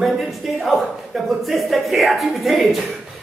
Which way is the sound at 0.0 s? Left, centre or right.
Centre.